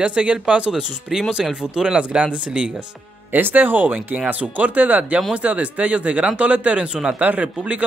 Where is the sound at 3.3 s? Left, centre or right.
Right.